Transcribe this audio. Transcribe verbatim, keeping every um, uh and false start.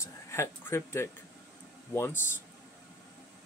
Het Cryptic once.